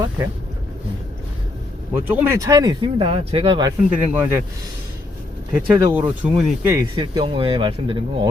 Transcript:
같아요. 뭐 조금씩 차이는 있습니다. 제가 말씀드린 건 이제 대체적으로 주문이 꽤 있을 경우에 말씀드린 건.